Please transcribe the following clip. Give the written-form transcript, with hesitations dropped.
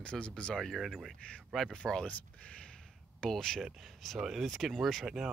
So it was a bizarre year anyway, right before all this bullshit. So it's getting worse right now.